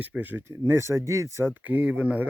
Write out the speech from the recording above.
Пишуть, не садіть садки, виноград.